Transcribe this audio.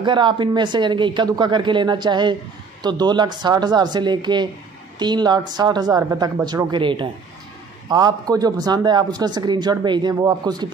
अगर आप इनमें से यानी कि इक्का दुक्का करके लेना चाहें तो 2,60,000 से लेके 3,60,000 रुपये तक बछड़ों के रेट हैं। आपको जो पसंद है आप उसका स्क्रीनशॉट भेज दें, वो आपको उसकी।